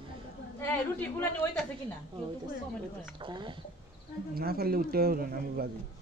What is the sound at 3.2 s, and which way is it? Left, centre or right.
Speech, right.